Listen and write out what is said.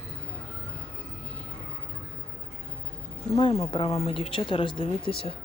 Маємо право ми, дівчата, роздивитися.